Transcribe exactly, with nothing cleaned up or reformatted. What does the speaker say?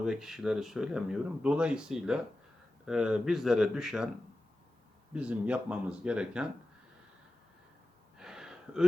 Ve kişileri söylemiyorum. Dolayısıyla e, bizlere düşen, bizim yapmamız gereken